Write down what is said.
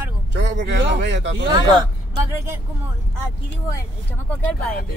Choco, porque ya no ve, ya está todo. Va a creer que como aquí dijo el chamaco aquel, va, el.